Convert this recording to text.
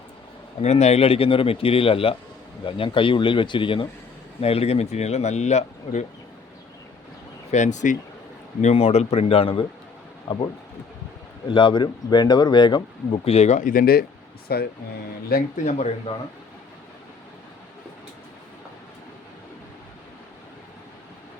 അങ്ങനെ നിഴലടിക്കുന്ന ഒരു മെറ്റീരിയൽ അല്ല. ഇതാ ഞാൻ കൈ ഉള്ളിൽ വെച്ചിരിക്കുന്നു. നിഴലടിക്കുന്ന മെറ്റീരിയൽ നല്ല ഒരു fancy new model പ്രിന്റാണിത്. അപ്പോൾ എല്ലാവരും വേണ്ടവർ വേഗം ബുക്ക് ചെയ്യുക. ഇതിന്റെ ലെങ്ത്ത് ഞാൻ പറയുന്നതാണ്.